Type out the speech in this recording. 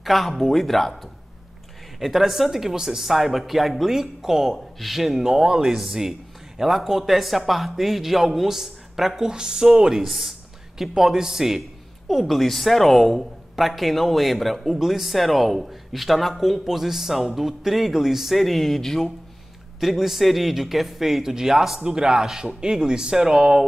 Carboidrato. É interessante que você saiba que a glicogenólise ela acontece a partir de alguns precursores, que podem ser o glicerol. Para quem não lembra, o glicerol está na composição do triglicerídeo, triglicerídeo que é feito de ácido graxo e glicerol.